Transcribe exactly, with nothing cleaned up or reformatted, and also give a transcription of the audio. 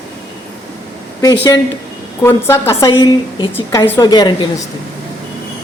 Patient कोणचा कसा येईल ह्याची काही सुद्धा गॅरंटी नसते.